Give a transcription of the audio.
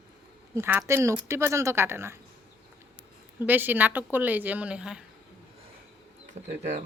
হাতের নখটি পর্যন্ত কাটে না। বেশি নাটক করলেই যে মনে হয়। এটা।